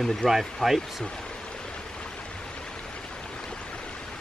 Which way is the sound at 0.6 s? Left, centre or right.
Centre.